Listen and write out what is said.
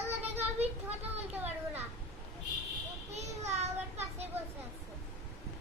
আমি কথা বলতে পারবো না। আমার পাশে বসে আছে।